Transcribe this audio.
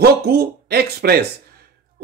Roku Express.